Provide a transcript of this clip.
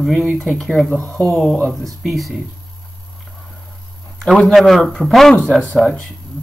Really take care of the whole of the species. It was never proposed as such.